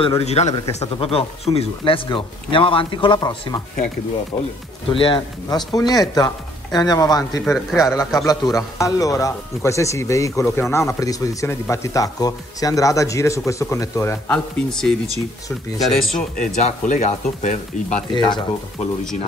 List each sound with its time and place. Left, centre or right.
0.0 s speech: left; by 15.0 s centre
16.2 s speech: left